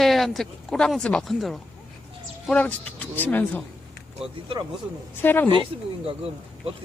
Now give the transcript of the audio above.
새한테 꼬랑지 막 흔들어. 꼬랑지 툭툭 치면서. 어디더라 무슨 새랑 페이스북인가 그 어떻게.